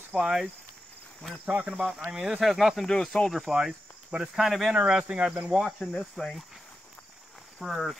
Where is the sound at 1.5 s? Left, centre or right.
Centre.